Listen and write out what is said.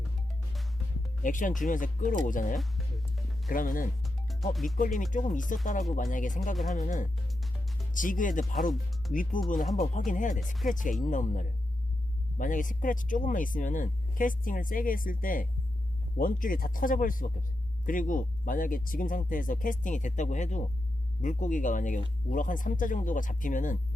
액션 주면서 끌어오잖아요. 그러면은 밑걸림이 조금 있었다라고 만약에 생각을 하면은 지그 헤드 바로 윗부분을 한번 확인해야 돼. 스크래치가 있나 없나를. 만약에 스크래치 조금만 있으면은 캐스팅을 세게 했을 때 원줄이 다 터져버릴 수밖에 없어요. 그리고 만약에 지금 상태에서 캐스팅이 됐다고 해도 물고기가 만약에 우럭 한 3자 정도가 잡히면은.